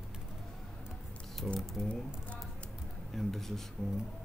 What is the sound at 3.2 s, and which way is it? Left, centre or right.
Speech, centre.